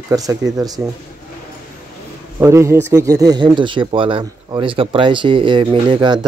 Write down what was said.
कर सकते इधर से। और ये है इसके कहते हैं हैंडल शेप वाला, और इसका प्राइस ये मिलेगा।